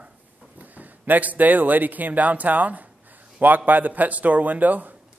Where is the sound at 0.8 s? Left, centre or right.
Right.